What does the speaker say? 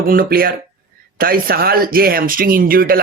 Player. তাই সাহাল যে hamstring ইঞ্জুরিটা।